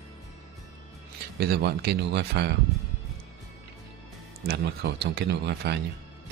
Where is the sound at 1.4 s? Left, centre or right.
Right.